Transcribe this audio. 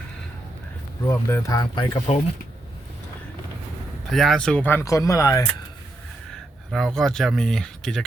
ร่วมเดินทางไปกับผม ทะยานสู่1,000 คนเมื่อไหร่ เราก็จะมีกิจ